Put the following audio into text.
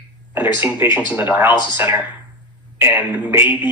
And they're seeing patients in the dialysis center, and maybe